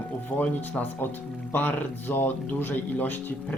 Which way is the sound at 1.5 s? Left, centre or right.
Left.